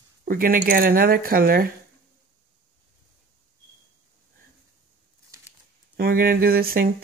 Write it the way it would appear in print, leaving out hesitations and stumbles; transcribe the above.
We're going to get another color and we're going to do the same